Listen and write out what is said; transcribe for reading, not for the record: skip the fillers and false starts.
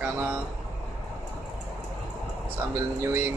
Kana sambil nyuing.